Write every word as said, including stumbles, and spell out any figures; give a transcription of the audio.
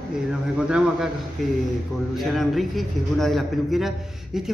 Eh, nos encontramos acá eh, con Luciana Enríquez, que es una de las peluqueras. Este